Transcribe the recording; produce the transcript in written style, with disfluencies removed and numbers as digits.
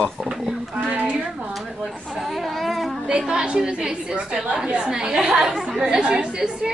Bye. Your mom, it looks so young. They thought she was my sister last night. Is this your sister?